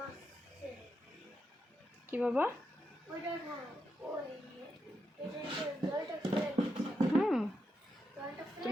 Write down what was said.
কি বাবা? হুম।